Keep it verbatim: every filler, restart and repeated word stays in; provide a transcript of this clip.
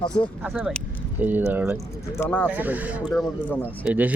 আছে। আছে ভাই। এই যে দানাটাই। দানা আছে ভাই, ওটার মধ্যে দানা আছে। এই দেশি।